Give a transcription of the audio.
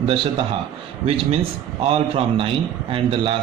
Dashataha, which means all from 9, and the last.